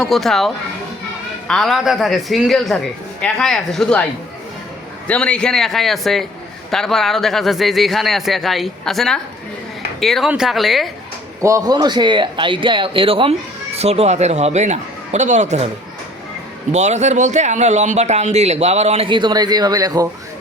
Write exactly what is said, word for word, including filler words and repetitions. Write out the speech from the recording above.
কোথাও আলাদা থাকে, সিঙ্গেল থাকে, একাই আছে, শুধু আই, যেমন এইখানে একাই আছে, তারপর আরও দেখা যাচ্ছে এই যে এখানে আছে একাই আছে না, এরকম থাকলে কখনো সে আইটা এরকম ছোটো হাতের হবে না, ওটা বড় হাতের হবে। বড় হাতের বলতে আমরা লম্বা টান দিয়ে লিখবো। আবার অনেকেই তোমরা এই যে এভাবে লেখো।